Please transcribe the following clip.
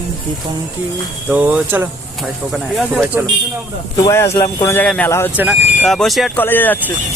কি পঙ্কি। তো চলো ভাই, ওখানে সবাই চলো। দুবাই আসলাম, কোনো জায়গায় মেলা হচ্ছে না। বসিরহাট কলেজে যাচ্ছি।